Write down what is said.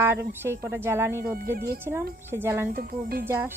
আর সেই কটা জ্বালানি রোদ্রে দিয়েছিলাম, সে জ্বালানি তো পুরো ভিজা।